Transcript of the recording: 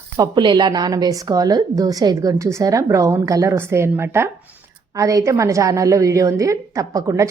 పప్పులు ఎలా నానవేసుకోవాలో దోశ ఇదిగోని చూసారా, బ్రౌన్ కలర్ వస్తాయి అన్నమాట. అదైతే మన ఛానల్లో వీడియో ఉంది, తప్పకుండా.